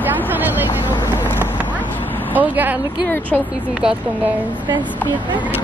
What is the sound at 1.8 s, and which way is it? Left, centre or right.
Vehicle, left.